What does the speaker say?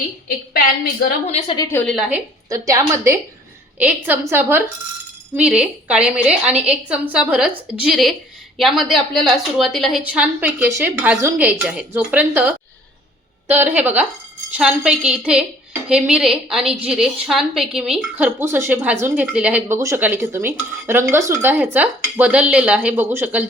एक पॅन मी गरम होण्यासाठी ठेवलेला आहे, तर त्यामध्ये एक चमचाभर मिरे, काळे मिरे आणि एक चमचाभरच जिरे यामध्ये आपल्याला सुरुवातीला हे छानपैकी असे भाजून घ्यायचे आहेत जोपर्यंत. तर हे बघा, छानपैकी इथे हे मिरे आणि जिरे छानपैकी मी खरपूस असे भाजून घेतलेले आहेत. बघू शकाल इथे तुम्ही, रंगसुद्धा ह्याचा बदललेला आहे, बघू शकाल.